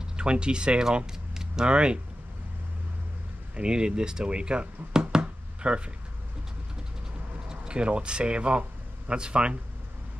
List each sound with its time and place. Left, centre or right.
0.0 s speech: right
1.3 s a sound: centre
1.7 s speech: right
3.5 s speech: right
5.2 s knock: right
7.4 s speech: right